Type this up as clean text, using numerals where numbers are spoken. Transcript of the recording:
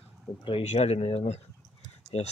Мы проезжали, наверное, я.